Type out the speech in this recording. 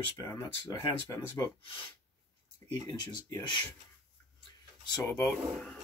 Span, that's a handspan, that's about 8 inches-ish. So about